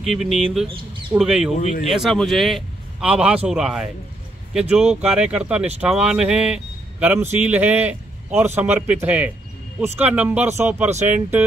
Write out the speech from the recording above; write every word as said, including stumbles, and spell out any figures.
की भी नींद उड़ गई होगी, ऐसा मुझे आभास हो रहा है कि जो कार्यकर्ता निष्ठावान है, कर्मशील है और समर्पित है, उसका नंबर सौ परसेंट।